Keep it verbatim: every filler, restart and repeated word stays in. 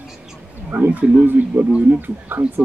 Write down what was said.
I want to lose it, but we need to cancel.